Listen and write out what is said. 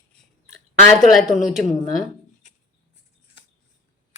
1993.